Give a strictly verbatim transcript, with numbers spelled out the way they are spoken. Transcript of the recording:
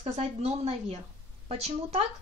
Сказать, дном наверх. Почему так?